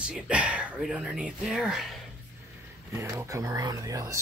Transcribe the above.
See it right underneath there. And we'll come around to the other